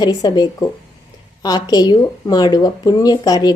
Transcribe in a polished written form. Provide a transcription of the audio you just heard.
ಧರಿಸಬೇಕು. ಆಕೆಯು ಮಾಡುವ ಪುಣ್ಯ ಕಾರ್ಯ.